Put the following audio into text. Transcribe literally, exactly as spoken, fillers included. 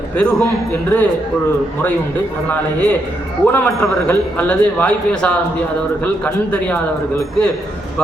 பெருகும் என்று ஒரு முறை உண்டு. அதனாலேயே ஊனமற்றவர்கள் அல்லது வாய் பேச முடியாதவர்கள், கண் தெரியாதவர்களுக்கு.